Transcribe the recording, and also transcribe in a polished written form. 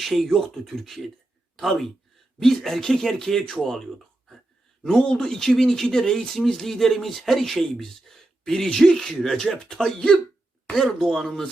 Şey yoktu Türkiye'de. Tabii biz erkek erkeğe çoğalıyorduk. Ne oldu 2002'de reisimiz, liderimiz, her şeyimiz. Biricik Recep Tayyip Erdoğan'ımız.